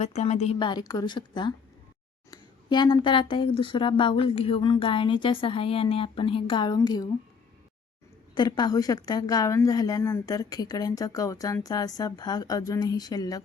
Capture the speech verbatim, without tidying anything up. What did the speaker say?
त्यामध्येही बारीक करू शकता. यानंतर आता एक दुसरा बाऊल घेऊन गाळणीच्या सहाय्याने आपण हे गाळून घेऊ. तर पाहू शकता, गाळून झाल्यानंतर खेकड्यांचा कवचांचा असा भाग अजूनही शिल्लक.